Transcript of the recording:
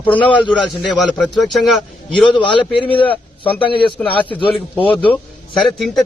అప్పుడున్న వాళ్ళు చూడాల్సిందే. వాళ్ళు ప్రత్యక్షంగా ఈ రోజు వాళ్ళ పేరు మీద సొంతంగా చేసుకున్న ఆస్తి జోలికి పోవద్దు. సరే తింటే.